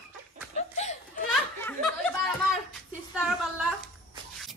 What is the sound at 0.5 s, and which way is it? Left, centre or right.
Laughter, centre.